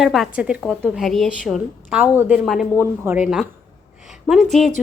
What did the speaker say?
আর বাচ্চাদের কত ভ্যারিয়েশন, তাও ওদের মানে মন ভরে না, মানে যে।